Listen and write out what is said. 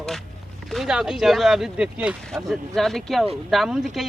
তুমি যাও কি? আচ্ছা, আমি দেখি। যা দেখিয়াও, দাম দেখি।